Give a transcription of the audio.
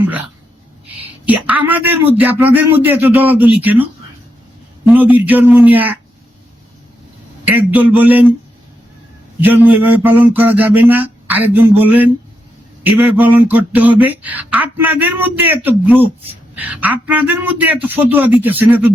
আমরা আমাদের মধ্যে, আপনাদের মধ্যে এত দলাদলি কেন? নবীর জন্ম নিয়ে একদল বলেন জন্ম এভাবে পালন করা যাবে না, আরেকজন বলেন এভাবে পালন করতে হবে। আপনাদের মধ্যে এত গ্রুপ, আপনাদের মধ্যে এত ফতোয়া দিতেছেন, এত।